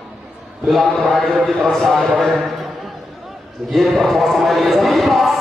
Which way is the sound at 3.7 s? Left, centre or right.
Centre.